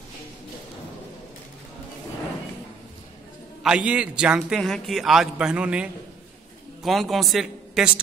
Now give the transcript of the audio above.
आइए जानते हैं कि आज बहनों ने कौन कौन से टेस्ट।